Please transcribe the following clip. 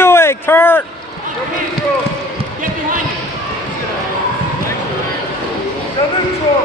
Doing, Kurt? Get behind me.